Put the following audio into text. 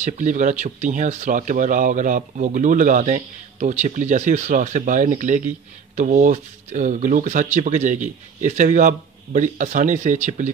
छिपकली वगैरह छुपती हैं उस सुराख के बाहर अगर आप वो ग्लू लगा दें तो छिपकली जैसे ही उस सुराख से बाहर निकलेगी तो वो ग्लू के साथ चिपक जाएगी। इससे भी आप बड़ी आसानी से छिपकली।